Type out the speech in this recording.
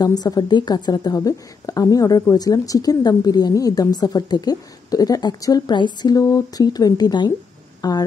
দম সফর দিয়েই কাজ চালাতে হবে। তো আমি অর্ডার করেছিলাম চিকেন দম বিরিয়ানি এই দম সফর থেকে। তো এটার অ্যাকচুয়াল প্রাইস ছিল 329, আর